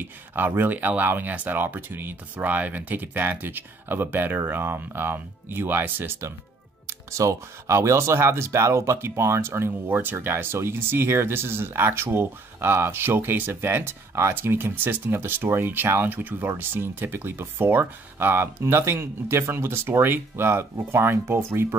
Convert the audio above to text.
Really allowing us that opportunity to thrive and take advantage of a better UI system. So we also have this Battle of Bucky Barnes earning awards here, guys. So you can see here, this is an actual showcase event. It's going to be consisting of the story challenge, which we've already seen typically before. Nothing different with the story, requiring both Reaper